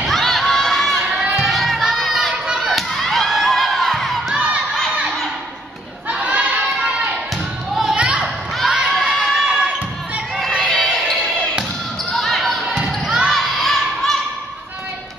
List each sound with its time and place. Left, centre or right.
0.0 s crowd: centre
2.4 s a sound: centre
6.2 s crowd: right
7.9 s children playing: centre
8.6 s crowd: centre
10.6 s music: centre
12.1 s basketball bounce: centre